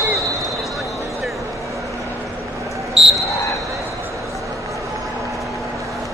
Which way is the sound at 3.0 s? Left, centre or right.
Centre.